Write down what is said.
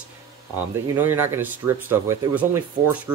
that you know you're not going to strip stuff with. It was only 4 screws.